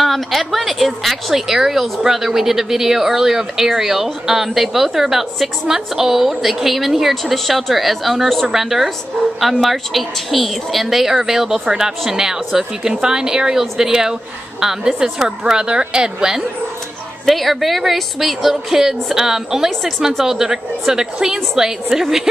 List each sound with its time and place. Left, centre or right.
0.0 s a woman's voice: centre
17.3 s a woman's voice: centre